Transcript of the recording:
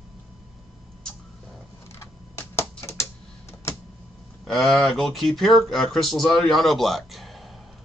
Gold keep here. Crystals auto, Jan Oblak.